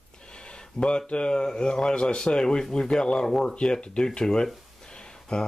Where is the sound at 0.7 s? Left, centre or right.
Left.